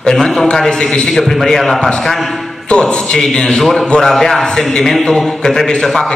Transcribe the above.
În momentul în care se câștigă primăria la Pașcani, toți cei din jur vor avea sentimentul că trebuie să facă.